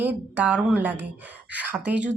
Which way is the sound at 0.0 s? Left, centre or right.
Centre.